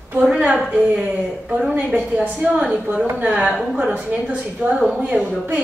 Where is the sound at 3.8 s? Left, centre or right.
Centre.